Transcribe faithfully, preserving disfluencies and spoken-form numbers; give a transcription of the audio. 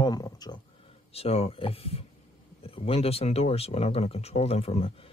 Module. So if windows and doors, we're not gonna control them from a